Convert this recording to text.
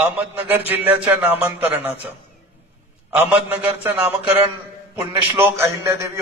अहमदनगर जिल्ह्याच्या नामांतरणाचं, अहमदनगरचं नामकरण पुण्यश्लोक अहिल्यादेवी.